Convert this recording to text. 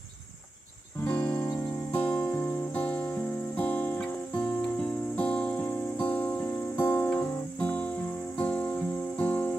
(no speech)